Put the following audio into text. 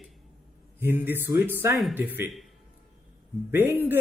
Hindi sweet scientific. Bengali.